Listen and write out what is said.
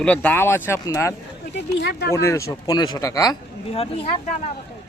এগুলোর দাম আছে আপনার ওইটা বিহার ডালা। 1500 টাকা। বিহার ডালা বটে।